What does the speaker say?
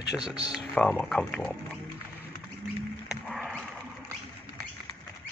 It's far more comfortable.